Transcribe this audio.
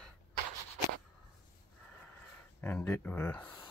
And it will.